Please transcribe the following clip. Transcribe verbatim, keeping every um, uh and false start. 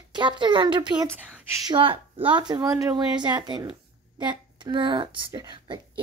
Captain Underpants shot lots of underwears at the, that monster, but